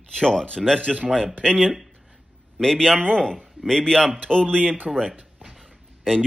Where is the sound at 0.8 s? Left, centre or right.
Right.